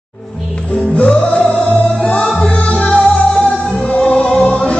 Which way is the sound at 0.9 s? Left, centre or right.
Left.